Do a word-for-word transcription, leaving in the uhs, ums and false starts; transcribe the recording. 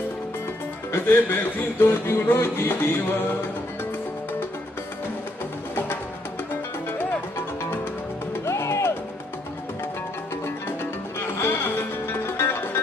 Ẹ̀dẹ́bẹ̀ kí n tójú rójì ní wa.